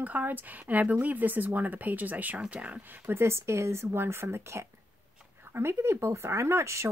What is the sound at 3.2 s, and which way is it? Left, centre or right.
Speech, right.